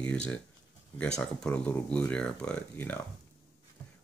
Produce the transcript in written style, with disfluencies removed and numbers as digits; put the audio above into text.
Use it. I guess I could put a little glue there, but you know.